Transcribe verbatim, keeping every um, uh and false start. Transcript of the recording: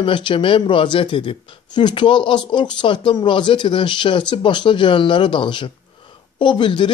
Məhkəməyə müraciət edib. Virtual Az orq saytına müraciət edən şikayətçi başına gələnləri danışıb. O bildirib.